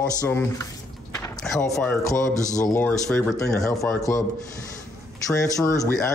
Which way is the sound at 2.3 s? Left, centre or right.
Left.